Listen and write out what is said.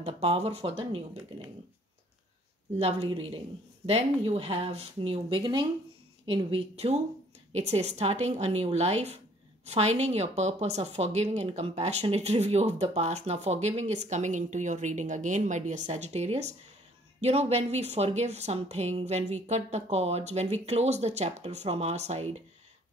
The power for the new beginning. Lovely reading. Then you have new beginning in week 2. It says starting a new life, finding your purpose of forgiving and compassionate review of the past. Now, forgiving is coming into your reading again, my dear Sagittarius. You know, when we forgive something, when we cut the cords, when we close the chapter from our side,